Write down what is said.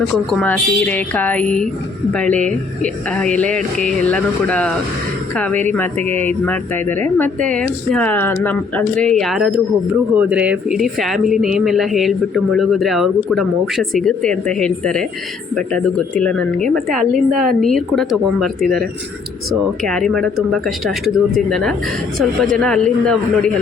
ಕುಂಕುಮ, ಸೀರೆ, ಕಾಯಿ, ಬಳೆ, ಎಲೆ ಅಡಿಕೆ ಎಲ್ಲನೂ ಕೂಡ ಕಾವೇರಿ ಮಾತೆಗೆ ಇದು ಮಾಡ್ತಾ ಇದ್ದಾರೆ. ಮತ್ತು ನಮ್ಮ ಅಂದರೆ ಯಾರಾದರೂ ಒಬ್ಬರು ಹೋದರೆ ಇಡೀ ಫ್ಯಾಮಿಲಿ ನೇಮೆಲ್ಲ ಹೇಳಿಬಿಟ್ಟು ಮುಳುಗಿದ್ರೆ ಅವ್ರಿಗೂ ಕೂಡ ಮೋಕ್ಷ ಸಿಗುತ್ತೆ ಅಂತ ಹೇಳ್ತಾರೆ. ಬಟ್ ಅದು ಗೊತ್ತಿಲ್ಲ ನನಗೆ. ಮತ್ತು ಅಲ್ಲಿಂದ ನೀರು ಕೂಡ ತೊಗೊಂಬರ್ತಿದ್ದಾರೆ. ಸೊ ಕ್ಯಾರಿ ಮಾಡೋದು ತುಂಬ ಕಷ್ಟ ಅಷ್ಟು ದೂರದಿಂದನ. ಸ್ವಲ್ಪ ಜನ ಅಲ್ಲಿಂದ ನೋಡಿ.